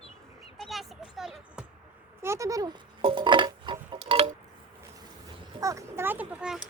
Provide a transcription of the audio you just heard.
Таке собі, що ли? Ну, я то беру. Ок, давайте поки.